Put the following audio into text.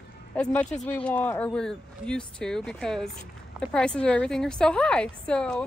as much as we want or we're used to because the prices of everything are so high. So